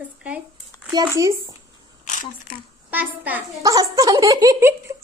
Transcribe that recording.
क्या चीज? Pasta. Pasta. Pasta नहीं।